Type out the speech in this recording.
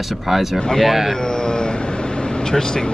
Surprise her. I'm going to church thing.